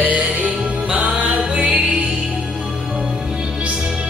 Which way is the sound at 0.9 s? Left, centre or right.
Right.